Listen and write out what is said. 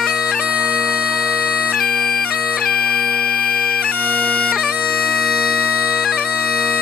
(no speech)